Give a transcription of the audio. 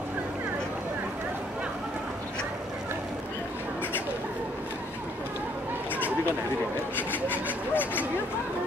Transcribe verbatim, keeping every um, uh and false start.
어디 간 애들이네.